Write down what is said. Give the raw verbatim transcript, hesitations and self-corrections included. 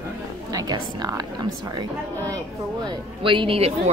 I guess not. I'm sorry. Uh, for what? What do you need it for?